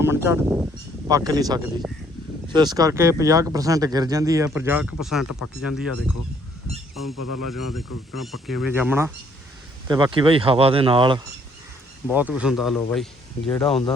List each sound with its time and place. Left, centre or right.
0.0 s speech: centre
7.1 s speech: left
8.2 s speech: centre